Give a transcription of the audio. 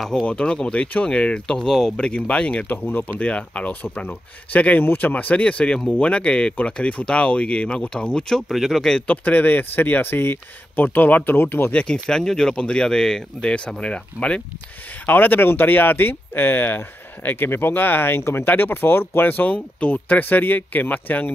Juego de Tronos, como te he dicho, en el top 2 Breaking Bad y en el top 1 pondría a Los Sopranos. Sé que hay muchas más series, series muy buenas con las que he disfrutado y que me han gustado mucho, pero yo creo que el top 3 de series así por todo lo alto los últimos 10-15 años, yo lo pondría de esa manera, ¿vale? Ahora te preguntaría a ti que me pongas en comentarios, por favor, cuáles son tus tres series que más te han